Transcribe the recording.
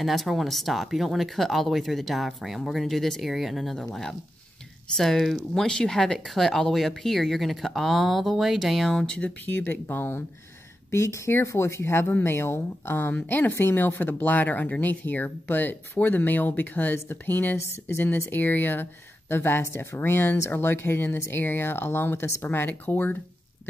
And that's where I want to stop. You don't want to cut all the way through the diaphragm. We're going to do this area in another lab. So once you have it cut all the way up here, you're going to cut all the way down to the pubic bone. Be careful if you have a male and a female for the bladder underneath here, but for the male, because the penis is in this area, the vas deferens are located in this area along with the spermatic cord.